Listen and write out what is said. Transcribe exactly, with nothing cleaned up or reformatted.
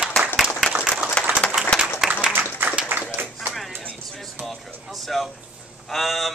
Are you ready? I'm ready. I need two small trophies. So, um.